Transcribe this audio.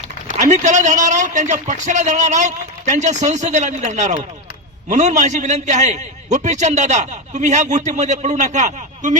आम्ही त्याला धरणार आहोत, त्यांच्या पक्षाला धरणार आहोत, त्यांच्या संसदेला आम्ही धरणार आहोत. म्हणून माझी विनंती आहे, गोपीचंद दादा, तुम्ही ह्या गोष्टीमध्ये पडू नका. तुम्ही.